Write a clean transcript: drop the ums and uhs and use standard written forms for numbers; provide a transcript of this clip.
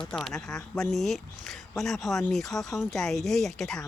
ต่อนะคะ วันนี้ วราพรมีข้อข้องใจที่อยากจะถาม